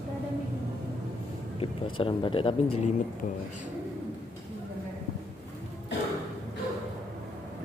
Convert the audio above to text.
Di pasaran batik tapi jelimet, Bos.